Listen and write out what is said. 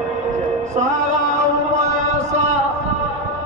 صار وما صار.